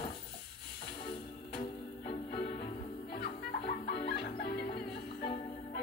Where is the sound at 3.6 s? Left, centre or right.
Left.